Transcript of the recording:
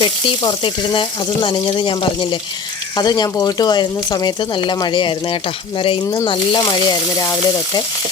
പെട്ടി പുറത്തിട്ടിരുന്ന അതും നനഞ്ഞത് ഞാൻ പറഞ്ഞില്ലേ, അത് ഞാൻ പോയിട്ട് വരുന്ന സമയത്ത് നല്ല മഴയായിരുന്നു കേട്ടോ. അന്നേരം ഇന്ന് നല്ല മഴയായിരുന്നു രാവിലെ തൊട്ടേ.